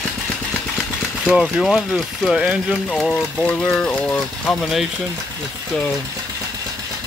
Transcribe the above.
So if you want this engine or boiler or combination, just